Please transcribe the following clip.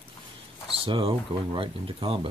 So, going right into combo.